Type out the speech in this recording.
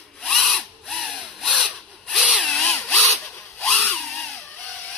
(no speech)